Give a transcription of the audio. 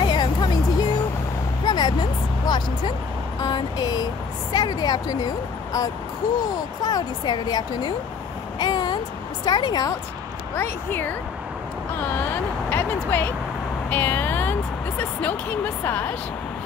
I am coming to you from Edmonds, Washington, on a Saturday afternoon, a cool, cloudy Saturday afternoon, and we're starting out right here on Edmonds Way, and this is Snow King Massage.